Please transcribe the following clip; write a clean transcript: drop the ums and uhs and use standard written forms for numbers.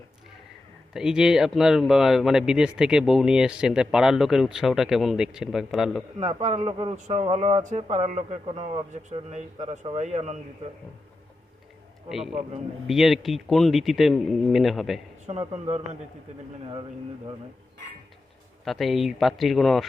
তা এই যে আপনার মানে বিদেশ থেকে বউ নিয়ে এসেছেন, তাই পাড়ার লোকের উৎসাহটা কেমন দেখছেন বা পাড়ার লোক? না, পাড়ার লোকের উৎসাহ ভালো আছে, পাড়ার লোকের কোনো অবজেকশন নেই, তারা সবাই আনন্দিত, কোনো এই প্রবলেম নেই। বিয়ের কি কোন রীতিতে মেনে হবে? সনাতন ধর্মের রীতিতে মেনে হবে, হিন্দু ধর্মে। তাতে এই পাত্রীর কোনো